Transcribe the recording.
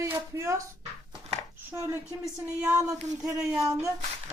Yapıyoruz. Şöyle kimisini yağladım tereyağlı.